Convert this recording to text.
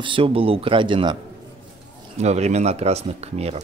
Все было украдено во времена красных кхмеров.